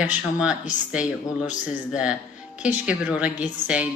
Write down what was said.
Yaşama istəyi olur sizdə. Keşke bir ora getsəydim.